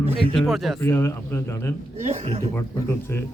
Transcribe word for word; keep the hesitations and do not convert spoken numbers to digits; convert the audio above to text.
এই কি পর্যায়ে আছে? প্রক্রিয়া আপনারা জানেন, এই ডিপার্টমেন্ট হচ্ছে।